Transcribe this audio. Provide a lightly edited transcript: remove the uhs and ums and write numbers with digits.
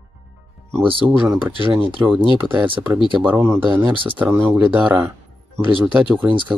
ВСУ уже на протяжении 3 дней пытается пробить оборону ДНР со стороны Угледара. В результате украинская